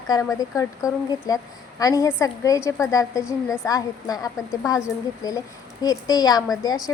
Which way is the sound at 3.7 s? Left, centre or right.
Centre.